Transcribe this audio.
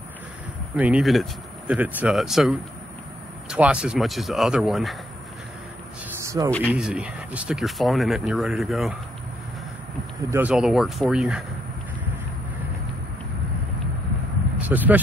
I mean, even if it's so twice as much as the other one, it's just so easy. You stick your phone in it and you're ready to go. It does all the work for you. So especially